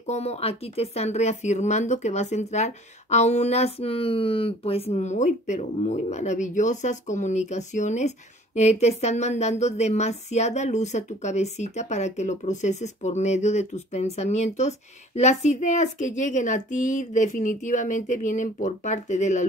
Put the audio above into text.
Como aquí te están reafirmando que vas a entrar a unas, pues muy, pero muy maravillosas comunicaciones. Te están mandando demasiada luz a tu cabecita para que lo proceses por medio de tus pensamientos. Las ideas que lleguen a ti definitivamente vienen por parte de la